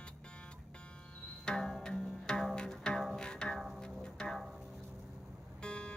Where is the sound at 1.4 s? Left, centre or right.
Centre.